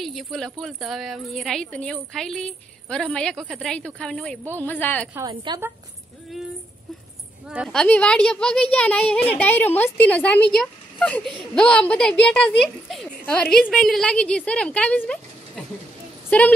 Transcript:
ગઈ ફૂલે ફૂલ. તો હવે અમે રાયતું ને એવું ખાઈ લઈ. વરસમાં એક વખત રાયતું ખાવાનું હોય, બહુ મજા આવે ખાવાની. કાબા અમે વાડીએ પગી ગયા ને અહીંયા હે ને ડાયરો મસ્તીનો જામી ગયો. જો આમ બધા બેઠા છે. અમારે વીસભાઈ ને લાગી ગઈ શરમ. કા વીસભાઈ, શરમ?